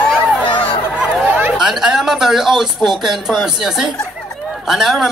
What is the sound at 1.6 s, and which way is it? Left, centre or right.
A woman's voice, centre.